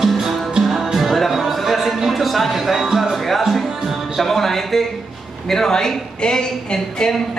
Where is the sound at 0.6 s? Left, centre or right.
Centre.